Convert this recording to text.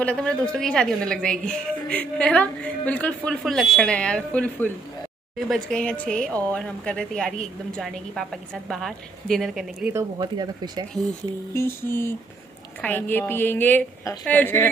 लगता है मेरे दोस्तों की शादी होने लग जाएगी, है ना। बिल्कुल फुल फुल लक्षण है यार, फुल फुल। अभी बज गए हैं 6 और हम कर रहे हैं तैयारी एकदम जाने की पापा के साथ बाहर डिनर करने के लिए। तो बहुत ही ज़्यादा खुश है। ही ही ही ही खाएंगे पिएंगे।